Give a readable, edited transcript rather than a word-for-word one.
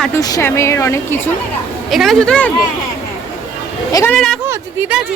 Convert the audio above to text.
খাটু শ্যামের অনেক কিছু। এখানে জুতো রাখবো? এখানে রাখো দিদা।